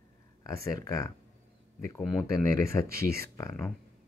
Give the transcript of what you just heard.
acerca de cómo tener esa chispa, ¿no?